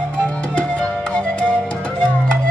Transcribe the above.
(no speech)